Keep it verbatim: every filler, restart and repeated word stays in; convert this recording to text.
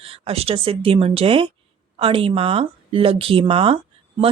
अष्टसिद्धी म्हणजे अणिमा, लघिमा.